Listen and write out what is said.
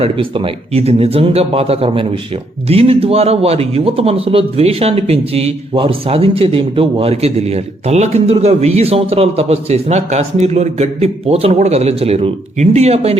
నడిపిస్తున్నాయి. ఇది నిజంగా బాధాకరమైన విషయం. దీని ద్వారా వారి యువత మనసులో ద్వేషాన్ని పెంచి వారు సాధించేదేమిటో వారికే తెలియాలి. తల్లకిందులుగా 1000 సంవత్సరాలు తపస్సు చేసినా కాశ్మీర్లోని గడ్డి పోచను కూడా కదిలించలేరు. ఇండియా పైన.